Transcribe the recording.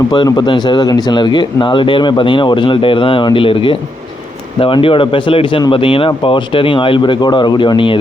30-35% கண்டிஷனில் இருக்குது. நாலு டயருமே பார்த்தீங்கன்னா ஒரிஜினல் டயர் தான் வண்டியில் இருக்குது. இந்த வண்டியோட ஸ்பெஷல் எடிஷன் பார்த்தீங்கன்னா power steering, oil பிரேக்கோட வரக்கூடிய வண்டிங்க.